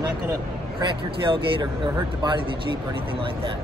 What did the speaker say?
Not going to crack your tailgate or hurt the body of the Jeep or anything like that.